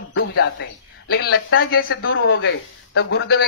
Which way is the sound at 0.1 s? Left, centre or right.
Left.